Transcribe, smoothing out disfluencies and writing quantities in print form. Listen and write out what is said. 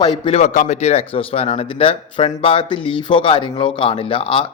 പൈപ്പിൽ വെക്കാൻ പറ്റിയ ഒരു എക്സോസ്റ്റ് ഫാനാണ്. ഇതിന്റെ ഫ്രണ്ട് ഭാഗത്ത് ലീഫോ കാര്യങ്ങളോ കാണില്ല. ആ